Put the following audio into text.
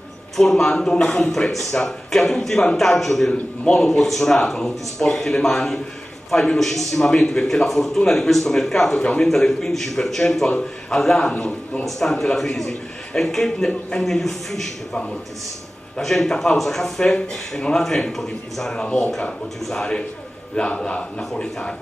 Formando una compressa che ha tutti i vantaggi del monoporzionato, non ti sporchi le mani, fai velocissimamente, perché la fortuna di questo mercato che aumenta del 15% all'anno nonostante la crisi è che è negli uffici che va moltissimo. La gente ha pausa caffè e non ha tempo di usare la moka o di usare la napoletana.